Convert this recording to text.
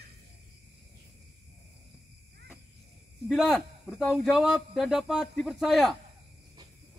9. Bertanggung jawab dan dapat dipercaya.